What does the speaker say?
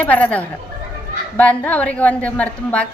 ಬರೋದವ್ರು ಬಂದು ಅವ್ರಿಗೆ ಒಂದು ಮರ್ತುಂಬ.